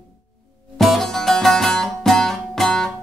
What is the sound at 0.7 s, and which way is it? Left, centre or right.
Music, centre.